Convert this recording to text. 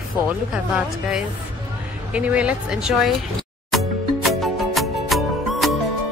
For look at that, guys. Anyway, let's enjoy.